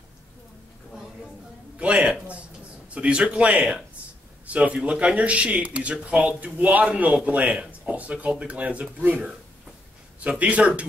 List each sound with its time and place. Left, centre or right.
1.8 s a sound: right
2.9 s speech: centre
10.4 s speech: right